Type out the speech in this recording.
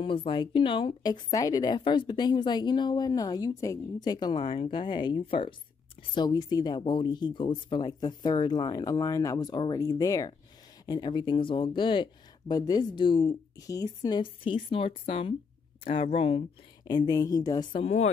Was like, you know, excited at first, but then he was like, you know what? No, you take a line. Go ahead, you first. So we see that Wodie, he goes for like the third line, a line that was already there, and everything is all good. But this dude, he sniffs, he snorts some Rome, and then he does some more.